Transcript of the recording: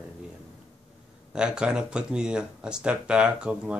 And that kind of put me a step back of my